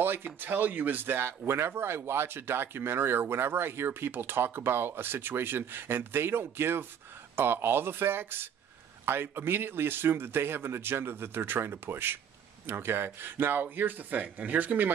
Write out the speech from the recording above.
All I can tell you is that whenever I watch a documentary or whenever I hear people talk about a situation and they don't give all the facts, I immediately assume that they have an agenda that they're trying to push. Okay? Now, here's the thing, and here's going to be my